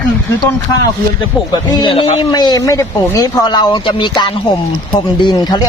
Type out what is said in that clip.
คือต้นข้าวคือจะปลูกแบบนี้เลยเหรอครับ นี่ไม่ได้ปลูกนี้พอเราจะมีการห่มดินเขาเรียก